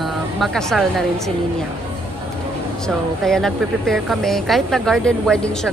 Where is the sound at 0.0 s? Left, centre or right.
Centre.